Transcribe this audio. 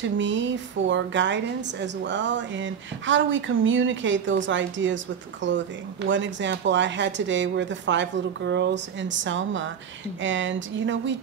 To me for guidance as well, and how do we communicate those ideas with the clothing? One example I had today were the five little girls in Selma, and you know, we